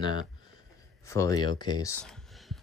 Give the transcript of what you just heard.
That folio case.